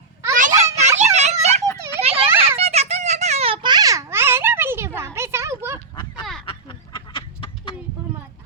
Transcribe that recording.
கைய கைய கடிச்சா, கைய கடிச்சா சத்தம் சத்தம் பா. என்ன பண்ணிட்டு போ? போய் சாவு போ. போக மாட்டான்.